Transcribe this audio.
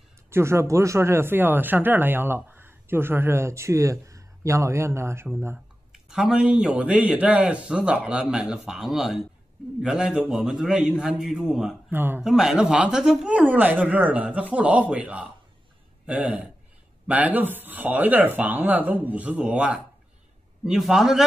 就是说不是说是非要上这儿来养老，就是说是去养老院呐什么的。他们有的也在石岛了买了房子，原来我们都在银滩居住嘛。他买了房，他就不如来到这儿了，这后老悔了。哎，买个好一点房子都50多万，你房子在。